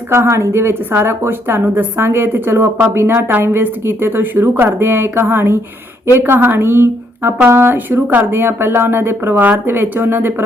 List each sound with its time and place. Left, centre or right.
0.1 s a woman's voice: right
9.3 s a woman's voice: right